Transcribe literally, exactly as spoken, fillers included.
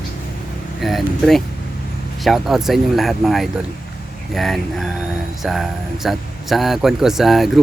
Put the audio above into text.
Yan, pre. Shout out sa inyong lahat mga idol. Yan, ah, sa sa sa kwan ko sa group.